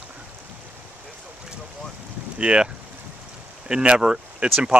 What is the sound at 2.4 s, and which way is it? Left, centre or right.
Speech, right.